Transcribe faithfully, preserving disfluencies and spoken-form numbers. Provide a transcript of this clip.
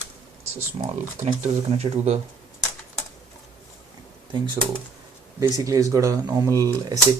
It's a small connector connected to the thing. So basically it's got a normal S A.